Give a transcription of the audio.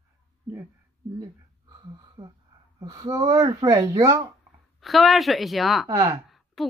你喝碗水行。喝碗水行。哎。不。